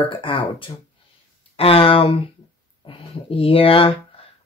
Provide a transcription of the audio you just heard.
Out. Yeah.